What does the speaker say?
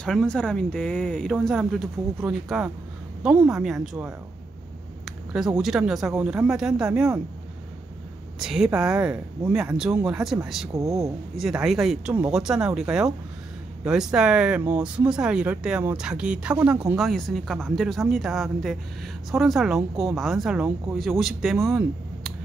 젊은 사람인데 이런 사람들도 보고 그러니까 너무 마음이 안 좋아요. 그래서 오지랖 여사가 오늘 한마디 한다면, 제발 몸에 안 좋은 건 하지 마시고, 이제 나이가 좀 먹었잖아 우리가요. 10살 뭐 20살 이럴 때야 뭐 자기 타고난 건강이 있으니까 마음대로 삽니다. 근데 30살 넘고 40살 넘고 이제 50대면.